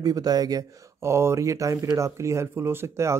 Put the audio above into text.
भी बताया गया है और ये टाइम पीरियड आपके लिए हेल्पफुल हो सकता है।